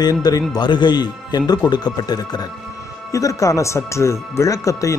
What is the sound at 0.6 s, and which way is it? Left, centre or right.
A man's voice, left.